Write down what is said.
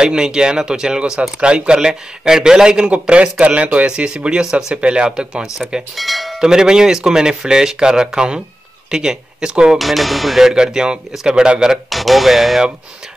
नहीं किया है ना तो चैनल को सब्सक्राइब कर लें and bell icon को प्रेस कर लें तो ऐसी ऐसी वीडियो सबसे पहले आप तक पहुंच सके। तो मेरे भाइयों इसको मैंने फ्लैश कर रखा हूँ, ठीक है। इसको मैंने बिल्कुल डेड कर दिया हूँ, इसका बेड़ा गर्क हो गया है अब।